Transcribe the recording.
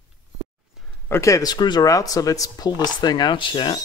Okay, the screws are out, so let's pull this thing out here.